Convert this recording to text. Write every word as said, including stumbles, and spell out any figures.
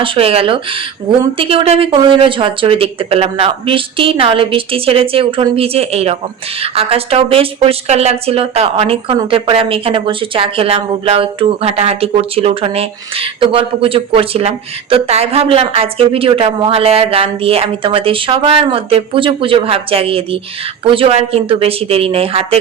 হয়ে গেল। ঘুম থেকে উঠে আমি কোনোদিনও ঝরঝরে দেখতে পেলাম না। বৃষ্টি না হলে বৃষ্টি ছেড়েছে, উঠোন ভিজে, এইরকম। আকাশটাও বেশ পরিষ্কার লাগছিল। তা অনেকক্ষণ উঠে পরে আমি এখানে বসে চা খেলাম, বুবলাও একটু ঘাঁটাঘাঁটি করছিল উঠোনে, তো গল্প গুজব করছিলাম। তো তাই ভাবলাম আজকের ভিডিওটা মহালয়ার গান দিয়ে আমি তোমাদের সবার মধ্যে পুজো পুজো ভাব জাগিয়ে দিই। পুজো আর কিন্তু বেশি দেরি নেই হাতে।